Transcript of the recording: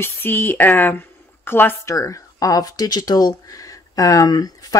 You see a cluster of digital